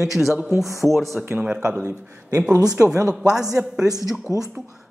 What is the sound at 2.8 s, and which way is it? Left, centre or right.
Speech, right.